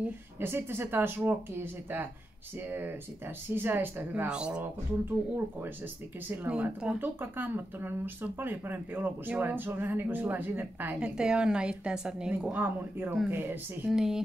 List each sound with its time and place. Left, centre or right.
0.0 s speech: right
4.3 s a woman's voice: centre
6.3 s a woman's voice: centre
7.0 s speech: right
11.0 s a woman's voice: centre
12.5 s speech: right
13.9 s speech: centre